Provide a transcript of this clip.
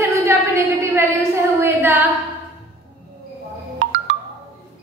තනුජ අපි negative values ඇහුවේ එදා.